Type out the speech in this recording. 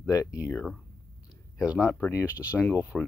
that year has not produced a single fruit.